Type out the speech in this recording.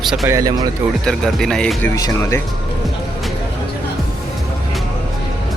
सकाळी आल्यामुळे तेवढी तर गर्दी नाही एक्झिबिशनमध्ये.